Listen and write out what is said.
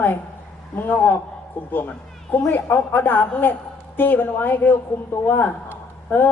อยมึงเอาออก คุมตัวมัน คุมให้เอาดาบมึงเนี่ยจี้มันไว้เรียกว่าคุมตัว เออ